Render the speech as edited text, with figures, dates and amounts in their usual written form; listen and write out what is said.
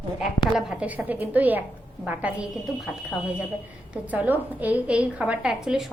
এক থালা ভাতের সাথে কিন্তু এই এক বাটা দিয়ে কিন্তু ভাত খাওয়া হয়ে যাবে। তো চলো, এই খাবারটা অ্যাকচুয়ালি।